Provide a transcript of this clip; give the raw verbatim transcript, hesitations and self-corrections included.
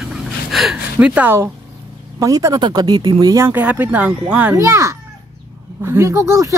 Bitaw. Pangita na tag kaditi mo yang kay hapit na ang kuan. Unya. Di ko gusto.